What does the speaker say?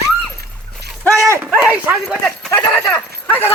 এই এই এই, এই, সাহায্য করতে। এই, দাঁড়া, দাঁড়া, এই, দাঁড়া।